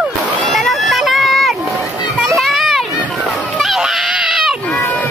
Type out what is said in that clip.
Talon, talon! Talon! Talon!